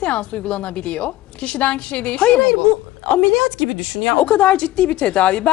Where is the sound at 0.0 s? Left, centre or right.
Left.